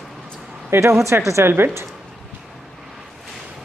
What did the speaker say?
এটা হচ্ছে একটা চাইল্ড বেড।